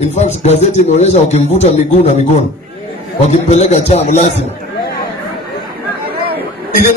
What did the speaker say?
In fact, gazeti imeonyesha wakimvuta miguu na mikono, wakimpeleka chama lazima.